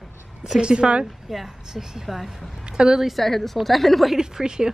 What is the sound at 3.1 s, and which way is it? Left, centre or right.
Speech, centre.